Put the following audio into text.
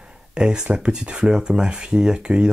Est-ce la petite fleur que ma fille a cueillie?